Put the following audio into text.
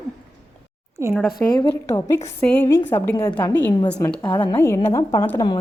என்னோடய favourite topic savings அப்படிங்கிறத தாண்டி இன்வெஸ்ட்மெண்ட். அதாவதுனா என்ன தான் பணத்தை நம்ம.